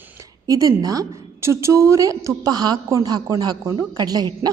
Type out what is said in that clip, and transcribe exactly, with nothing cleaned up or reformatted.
ಇದನ್ನು ಚುಚೂರೆ ತುಪ್ಪ ಹಾಕ್ಕೊಂಡು ಹಾಕ್ಕೊಂಡು ಹಾಕ್ಕೊಂಡು ಕಡಲೆ ಹಿಟ್ಟನ್ನ.